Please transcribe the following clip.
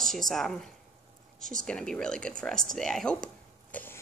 She's going to be really good for us today, I hope.